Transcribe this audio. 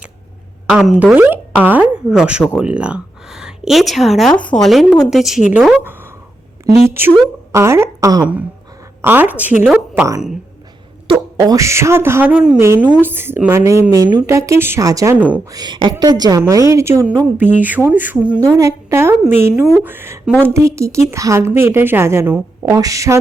আমদই আর রসগোল্লা। এছাড়া ফলের মধ্যে ছিল লিচু আর আম, আর ছিল পান। তো অসাধারণ মেনু, মানে মেনুটাকে সাজানো একটা জামাইয়ের জন্য ভীষণ সুন্দর একটা মেনু মধ্যে কি কি থাকবে এটা সাজানো। অসাধারণ।